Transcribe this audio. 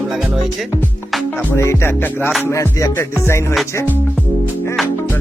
লাগানো হয়েছে। তারপরে এটা একটা গ্রাস ম্যাট দিয়ে একটা ডিজাইন হয়েছে। হ্যাঁ।